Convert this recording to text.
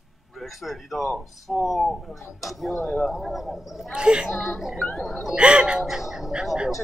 우리 엑소의 리더 수호 형입니다. 귀여운 애가.